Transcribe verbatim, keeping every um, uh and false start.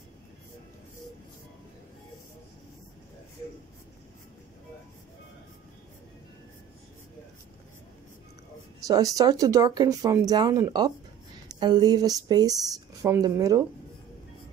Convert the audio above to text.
So I start to darken from down and up and leave a space from the middle.